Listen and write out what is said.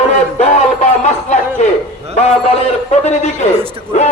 দল বা মাসলাককে বা দলের প্রতিনিধিকে।